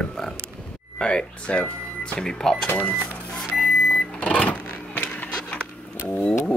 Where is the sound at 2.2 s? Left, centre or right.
Centre.